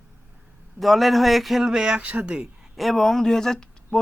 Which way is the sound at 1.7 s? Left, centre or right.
Centre.